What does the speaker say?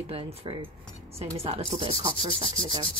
burn through, same as that little bit of copper a second ago.